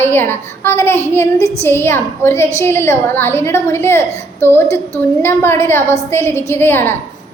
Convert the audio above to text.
പറയുകയാണ്. അങ്ങനെ ഇനി എന്ത് ചെയ്യാം, ഒരു രക്ഷയില്ലല്ലോ. അലീനയുടെ മുന്നിൽ തോറ്റ് തുന്നം പാടിയൊരു അവസ്ഥയിലിരിക്കുകയാണ്.